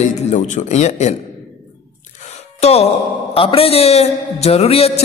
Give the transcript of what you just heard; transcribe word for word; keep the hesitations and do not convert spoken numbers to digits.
લઉં છું અહીંયા એલ. તો આપણે જે જરૂરિયાત છે.